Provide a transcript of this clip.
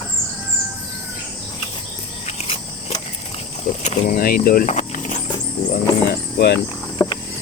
Ito mga idol. Ito ang mga kuan.